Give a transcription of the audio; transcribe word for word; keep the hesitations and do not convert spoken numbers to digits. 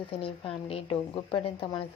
Cine family two Guppedantha Manasu.